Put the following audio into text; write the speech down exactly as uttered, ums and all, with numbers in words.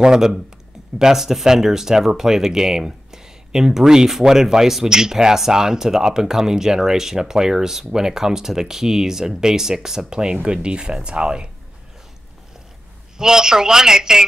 One of the best defenders to ever play the game. In brief, what advice would you pass on to the up-and-coming generation of players when it comes to the keys and basics of playing good defense, Holly? Well, for one, I think